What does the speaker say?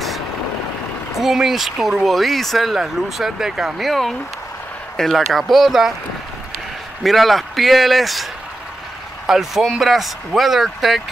Cummins Turbo Diesel, las luces de camión en la capota. Mira las pieles, alfombras WeatherTech.